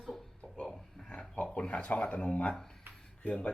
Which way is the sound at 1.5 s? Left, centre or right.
Left.